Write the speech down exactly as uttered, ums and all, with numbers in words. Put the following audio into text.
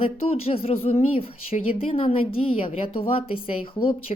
Але тут же зрозумів, що єдина надія врятуватися і хлопчику.